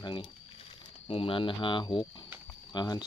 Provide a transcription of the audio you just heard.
ทางนี้ มุมนั้นนะ ห้า หก ห้าหัน